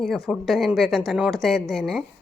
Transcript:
ಈಗ ಫುಡ್ ಏನು ಬೇಕಂತ ನೋಡ್ತಾ ಇದ್ದೇನೆ.